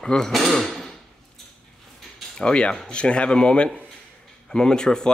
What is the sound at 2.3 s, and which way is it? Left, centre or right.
Speech, centre.